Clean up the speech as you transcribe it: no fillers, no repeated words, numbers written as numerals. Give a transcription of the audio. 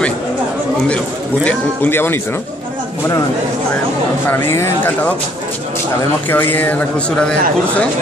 Un día bonito, ¿no? Bueno, para mí es encantador. Sabemos que hoy es la clausura del curso.